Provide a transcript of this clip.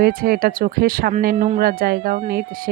হয়েছে, এটা চোখের সামনে নোংরা জায়গাও নেই।